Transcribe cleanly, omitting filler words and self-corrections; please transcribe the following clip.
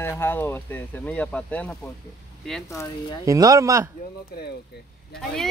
Dejado semilla paterna porque Bien todavía. ¿Y Norma? Yo no creo que. Allí.